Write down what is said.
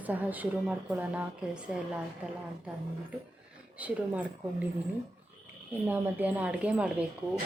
ಸಹ ಶುರು ಮಾಡ್ಕೊಳ್ಳೋಣ, ಕೆಲಸ ಎಲ್ಲ ಆಯ್ತಲ್ಲ ಅಂತ ಅಂದ್ಬಿಟ್ಟು ಶುರು ಮಾಡ್ಕೊಂಡಿದ್ದೀನಿ. ಇನ್ನು ಮಧ್ಯಾಹ್ನ ಅಡುಗೆ ಮಾಡಬೇಕು.